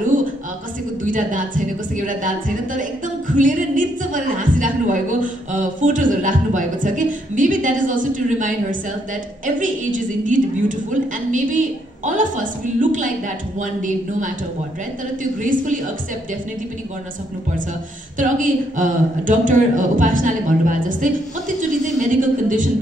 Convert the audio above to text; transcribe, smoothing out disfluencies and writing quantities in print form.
कसैको दुईवटा दाँत छैन, कसैको एउटा दाँत छैन, तर एकदम खुलेर निच्चो परेर हाँसिराख्नु भएको फोटोजहरू राख्नु भएको छ कि maybe that is also to remind herself that every age is indeed beautiful and maybe all of us will look like that one day, no matter what, right? तर त्यो gracefully accept definitely पनि गर्न सक्नुपर्छ। तर अघि doctor उपासनाले भन्नुभएको जस्तै कतिचोटि चाहिँ मेडिकल कन्डिसन।